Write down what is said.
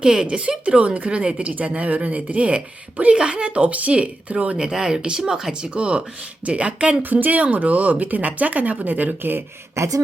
이렇게 이제 수입 들어온 그런 애들이잖아요. 이런 애들이 뿌리가 하나도 없이 들어온 애다 이렇게 심어가지고 이제 약간 분재형으로 밑에 납작한 화분에다 이렇게 낮은.